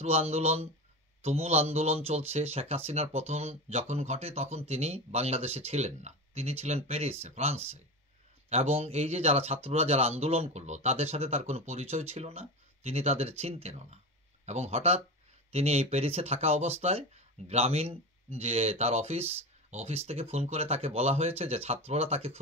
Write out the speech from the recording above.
আন্দোলন, তুমুল আন্দোলন চলছে। শেখ হাসিনার পতন যখন ঘটে তখন তিনি বাংলাদেশে ছিলেন না, তিনি ছিলেন প্যারিসে, ফ্রান্সে। এবং এই যে যারা ছাত্ররা যারা আন্দোলন করলো তাদের সাথে তার কোনো পরিচয় ছিল না, তিনি তাদের চিনতেনও না। এবং হঠাৎ তিনি এই প্যারিসে থাকা অবস্থায় গ্রামীণ যে তার অফিস থেকে ফোন করে তাকে বলা হয়েছে যে ছাত্ররা তাকে